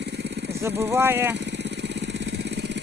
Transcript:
Забиває.